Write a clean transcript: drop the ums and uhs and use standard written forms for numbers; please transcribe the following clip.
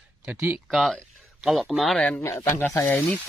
Jadi kalau kemarin tangga saya ini.